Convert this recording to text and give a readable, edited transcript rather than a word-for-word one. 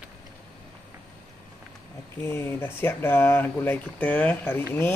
Okey, dah siap dah gulai kita hari ini.